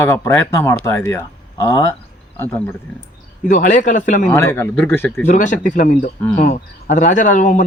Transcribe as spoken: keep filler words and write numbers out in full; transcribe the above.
ಆಗ ಪ್ರಯತ್ನ ಮಾಡ್ತಾ ಇದೀಯಾ ಆ ಅಂತ ಅಂದ್ಬಿಡ್ತೀನಿ. ಇದು ಹಳೆ ಕಾಲದ ಫಿಲಮ್. ಹಳೆ ಕಾಲ ದುರ್ಗಶಕ್ತಿ. ದುರ್ಗಾಶಕ್ತಿ ಫಿಲಮ್ ಇಂದು. ಹ್ಮ್. ಅದು ರಾಜ ರಾಜಮೋಹನ್.